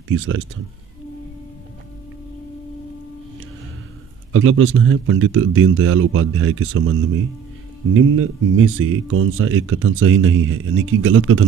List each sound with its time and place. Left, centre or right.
0.1 s speech: right
4.3 s speech: right